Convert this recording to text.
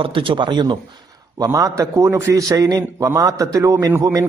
ആവർത്തിച്ചു പറയുന്നു. വമാ തക്കൂനു ഫീ ഷൈനിൻ വമാ തത്ലൂ മിൻഹു മിൻ.